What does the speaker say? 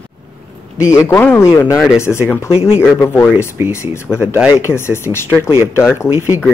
The Iguana leonardus is a completely herbivorous species with a diet consisting strictly of dark leafy